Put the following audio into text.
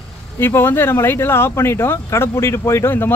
இப்போ வந்து நம்ம லைட்டெல்லாம் ஆஃப் பண்ணிட்டோம், கடை பூட்டிட்டு போயிட்டோம். இந்த மாதிரி.